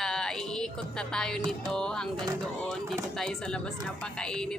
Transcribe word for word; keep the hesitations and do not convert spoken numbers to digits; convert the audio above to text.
Uh, iikot na tayo nito hanggang doon. Dito tayo sa labas, napakainit.